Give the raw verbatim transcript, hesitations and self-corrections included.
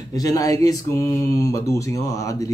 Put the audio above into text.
Kasi na guys, kung madusing ako, kakadili.